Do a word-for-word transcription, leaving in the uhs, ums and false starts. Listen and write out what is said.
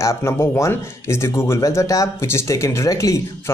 App number one is the Google Weather app, which is taken directly from